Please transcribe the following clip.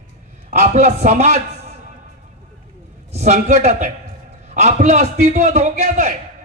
आपला समाज संकटात आहे, आपलं अस्तित्व धोक्यात आहे.